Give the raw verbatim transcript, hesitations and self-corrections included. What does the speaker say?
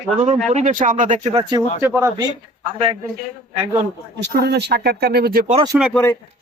মনোরম পরিবেশে আমরা দেখতে পাচ্ছি উপচে পড়া ভিড়। আমরা একজন একজন স্টুডেন্টের সাক্ষাৎকার নেব যে পড়াশোনা করে।